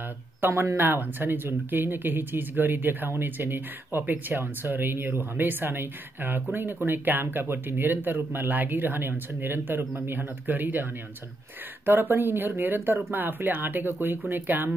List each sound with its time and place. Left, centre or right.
0.5 s speech: right
0.7 s speech: right